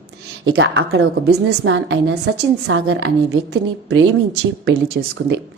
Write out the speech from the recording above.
ఇక అక్కడ ఒక బిజినెస్ మ్యాన్ అయిన సచిన్ సాగర్ అనే వ్యక్తిని ప్రేమించి పెళ్లి చేసుకుంది.